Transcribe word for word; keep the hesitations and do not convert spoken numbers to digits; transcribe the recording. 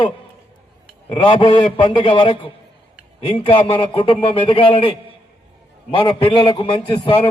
రాబోయే పండుగ వరకు ఇంకా మన కుటుంబం ఎదగాలని, మన పిల్లలకు మంచి స్థానం.